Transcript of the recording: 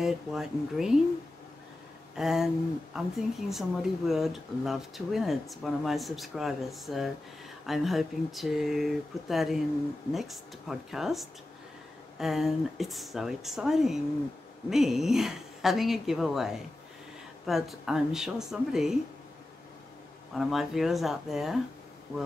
Red, white and green. And I'm thinking somebody would love to win it. It's one of my subscribers. So I'm hoping to put that in next podcast. And it's so exciting, me having a giveaway. But I'm sure somebody, one of my viewers out there, will.